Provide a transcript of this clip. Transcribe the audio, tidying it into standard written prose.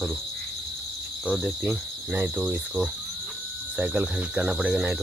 तो देखते हैं, नहीं तो इसको साइकिल खरीद करना पड़ेगा, नहीं तो।